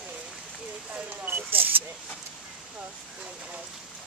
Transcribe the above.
If you somehow dyslexic, past the.